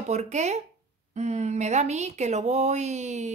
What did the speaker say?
¿Por qué? Me da a mí que lo voy.